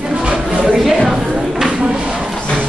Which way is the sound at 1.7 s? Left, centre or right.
Right.